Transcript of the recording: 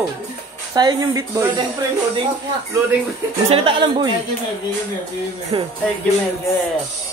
Sayang yung beat, boy. Loading, pre, loading. Loading. Magsalita ka lang, boy. Hey, give me.